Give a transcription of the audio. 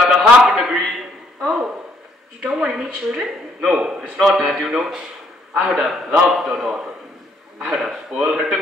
Other half would agree. Oh, you don't want any children? No, it's not that, you know. I would have loved a daughter. I would have spoiled her to